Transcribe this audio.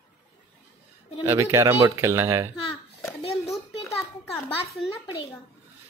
अभी carrom board खेलना है। हाँ, अभी हम दूध पिए तो आपको बात सुनना पड़ेगा।